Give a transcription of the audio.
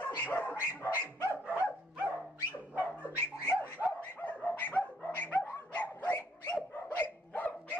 (no speech)